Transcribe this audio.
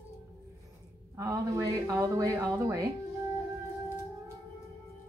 All the way, all the way, all the way.